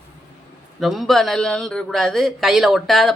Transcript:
ரொம்ப நல்ல இருக்கக்கூடாது, கையில் ஒட்டாத.